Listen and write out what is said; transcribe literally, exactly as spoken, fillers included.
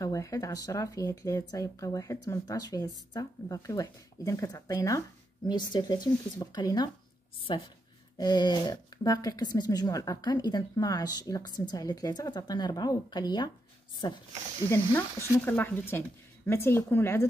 واحد، عشرة فيها ثلاثة يبقى واحد، ثمنطاش فيها ستة الباقي واحد. إذا كتعطينا مية وستة وثلاثين وكيتبقى لينا صفر. آه باقي قسمة مجموع الأرقام. إذا اثناش إلى قسمتها على ثلاثة غتعطينا أربعة ويبقى ليا صفر. إذا هنا شنو كنلاحظوا ثاني؟ متى يكون العدد؟